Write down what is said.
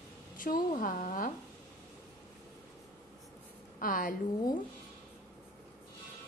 चूहा, आलू।